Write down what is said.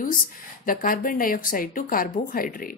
The carbon dioxide to carbohydrate.